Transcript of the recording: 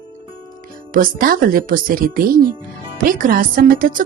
Поставили посередині, прикрасами та